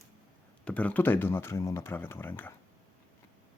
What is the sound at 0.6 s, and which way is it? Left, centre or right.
Speech, left.